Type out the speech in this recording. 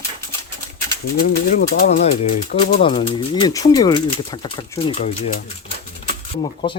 이런 것도 알아놔야 돼요. 끌보다는 이게 충격을 이렇게 탁탁탁 주니까, 그지? 뭐 고생.